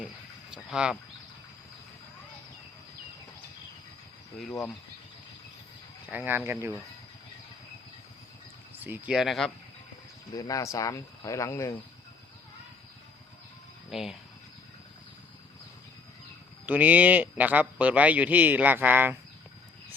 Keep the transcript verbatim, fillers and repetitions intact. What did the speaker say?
สภาพ โดยรวม ใช้งานกันอยู่ สี่เกียร์นะครับ เดินหน้าสามถอยหลังหนึ่งนี่ ตัวนี้นะครับเปิดไว้อยู่ที่ราคา